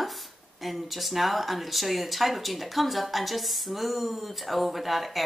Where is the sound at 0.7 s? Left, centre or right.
Centre.